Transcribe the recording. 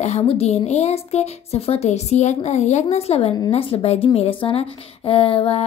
همو DNA است که صفات ارثی یک نسل به نسل بعدی میرسانه. و.